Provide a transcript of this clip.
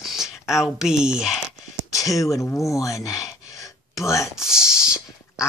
I'll be 2-1, but